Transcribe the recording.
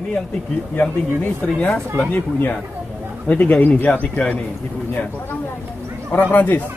Ini yang tinggi ini istrinya, sebelahnya ibunya. Oh, tiga ini? Ya, tiga ini ibunya. Orang Prancis.